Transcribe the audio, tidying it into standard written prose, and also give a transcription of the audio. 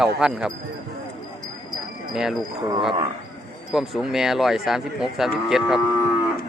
9,000ครับ แม่ลูกผูครับ ความสูงแม่136 37ครับ